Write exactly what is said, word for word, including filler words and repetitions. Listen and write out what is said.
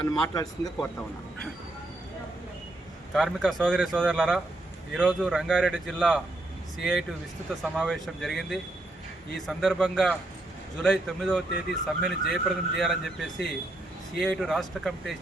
మాట్లాడాల్సిందిగా కోరుతా ఉన్నాను. కార్మిక సోదరి సోదరులారా, ఈరోజు రంగారెడ్డి జిల్లా సిఐటి విస్తృత సమావేశం జరిగింది. ఈ సందర్భంగా జూలై తొమ్మిదవ తేదీ సమ్మెను జయప్రదం చేయాలని చెప్పేసి సిఐటి రాష్ట్ర కమిటీ.